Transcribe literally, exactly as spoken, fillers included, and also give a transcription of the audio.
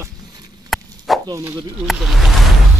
Olmazsa bir un da.